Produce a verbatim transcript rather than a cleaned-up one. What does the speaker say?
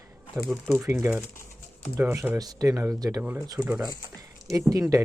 তারপর two finger ওয়াশারের strainer যেটা বলে ছোটোটা, এই তিনটা।